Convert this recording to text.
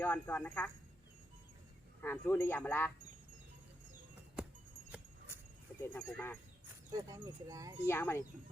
ย้อนก่อนนะคะ ห้ามชู้ในยามลา ไปเป็นทางปูมา เออ ทางนี้ก็ได้ อีหยังมานี่